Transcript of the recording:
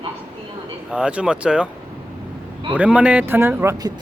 아주 멋져요. 오랜만에 타는 라피트.